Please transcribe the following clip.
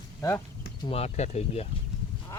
હે? માથે થઈ ગયા.